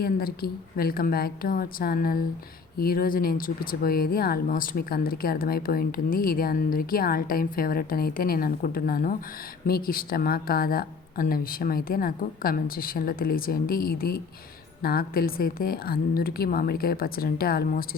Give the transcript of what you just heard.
అందరికీ welcome back to our channel. ఈరోజు నేను చూపించబోయేది ఆల్మోస్ట్ మీకు అందరికీ అర్థమైపోయి ఉంటుంది. ఇది అందరికీ all time favourite అని అయితే నేను అనుకుంటున్నాను. మీకు ఇష్టమా కాదా అన్న విషయం అయితే నాకు కమెంట్ సెక్షన్లో తెలియజేయండి. ఇది నాకు తెలిసి అయితే అందరికీ మామిడికాయ పచ్చడి అంటే ఆల్మోస్ట్.